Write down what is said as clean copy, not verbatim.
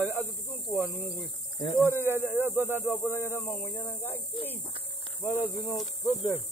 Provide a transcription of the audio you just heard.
A zwi pfi nkuwa nungwi. Ori ya ḓo nda ndo vhona nyana maṅwe nyana nga ngei. Mara zwino problem.